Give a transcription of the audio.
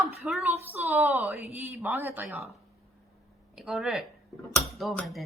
별로 없어. 이 망했다, 야. 이거를 넣으면 돼.